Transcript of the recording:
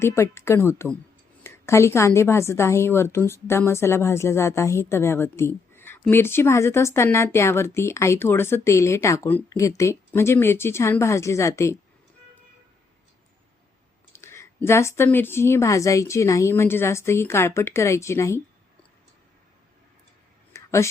ती पटकन होतो. खाली कांदे भाजत आहे, वरतून सुद्धा मसाला भाजला जात आहे तव्यावरती. मिरची भाजत असताना त्यावरती आई थोडंसं तेल हे टाकून घेते, म्हणजे मिरची छान भाजली जाते. जास्त मिरची ही भाजायची नाही, म्हणजे जास्त ही काळपट करायची नाही. अशी.